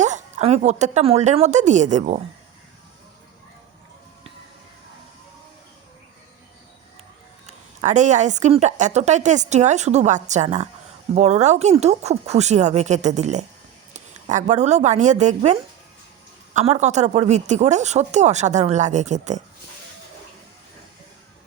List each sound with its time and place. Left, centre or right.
0.0 s a woman's voice: right
7.4 s a woman's voice: right
16.6 s a woman's voice: right